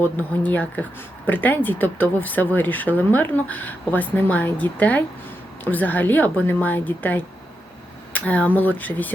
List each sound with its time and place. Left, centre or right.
0.0 s a woman's voice: left